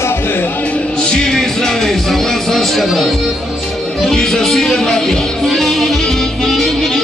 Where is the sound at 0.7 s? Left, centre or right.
Centre.